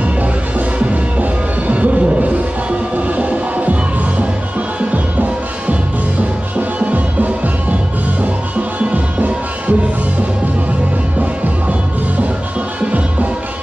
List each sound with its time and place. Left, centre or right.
0.2 s music: right
4.9 s music: right
6.8 s music: right
8.7 s music: right